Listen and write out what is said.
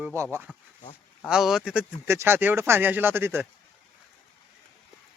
बाबा, अहो तिथं त्या छाती एवढं पाणी असेल आता तिथं.